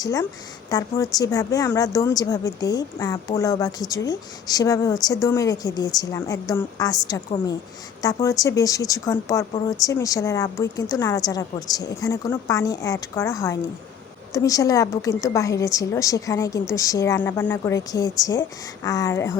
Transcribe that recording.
তারপর হচ্ছে এভাবে আমরা দম যেভাবে দেই পোলাও বা খিচুড়ি, সেভাবে হচ্ছে দমে রেখে দিয়েছিলাম একদম আঁচটা কমিয়ে। তারপর হচ্ছে বেশ কিছুক্ষণ পর পর হচ্ছে মিশালের আব্বুই কিন্তু নাড়াচাড়া করছে, এখানে কোনো পানি অ্যাড করা হয়নি। তো মিশালের আব্বু কিন্তু বাহিরে ছিল, সেখানে কিন্তু সে রান্নাবান্না করে খেয়েছে। আর।